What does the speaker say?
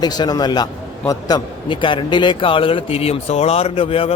അഡിക്ഷനൊന്നല്ല, മൊത്തം ഇനി കറണ്ടിലേക്ക് ആളുകൾ തിരിയും. സോളാറിന്റെ ഉപയോഗം.